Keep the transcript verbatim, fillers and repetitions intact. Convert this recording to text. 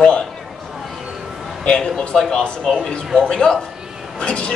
Run. And it looks like Asimo is warming up, which